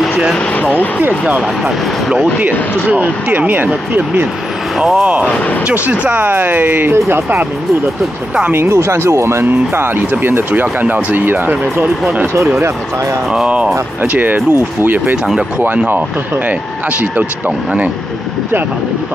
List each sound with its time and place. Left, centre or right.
2.5 s speech: left
2.9 s speech: right
4.7 s speech: centre
5.7 s speech: right
8.5 s speech: right
13.3 s speech: centre
14.0 s speech: right